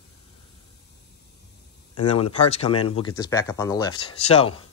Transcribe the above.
And then when the parts come in, we'll get this back up on the lift. So